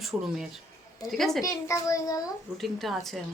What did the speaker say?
সরু মেয়ের, ঠিক আছে? রুটিনটা হয়ে গেল। রুটিনটা আছে।